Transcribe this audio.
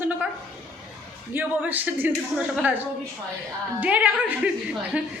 কর, গৃহপ্রবেশের দিন সবাই আসবে। ডেট এখন।